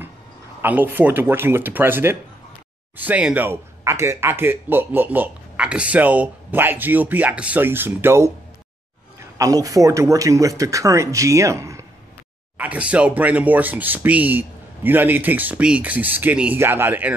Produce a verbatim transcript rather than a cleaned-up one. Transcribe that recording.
I look forward to working with the president. Saying though, I could, I could, look, look, look. I could sell Black G O P. I could sell you some dope. I look forward to working with the current G M. I can sell Brandon Moore some speed. You know I need to take speed because he's skinny. He got a lot of energy.